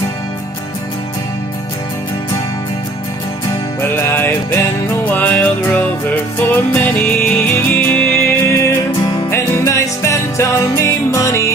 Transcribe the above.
Well, I've been a wild rover for many a year, and I spent all me money.